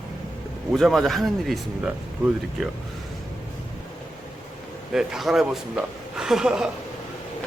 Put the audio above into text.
오자마자 하는 일이 있습니다. 보여드릴게요. 네, 다 갈아입었습니다.